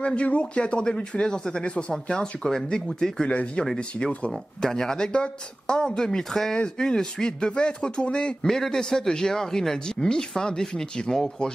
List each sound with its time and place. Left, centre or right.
0.0 s speech: left